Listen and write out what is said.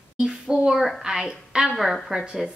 Before I ever purchased